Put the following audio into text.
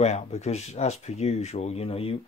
Out, because as per usual, you know, you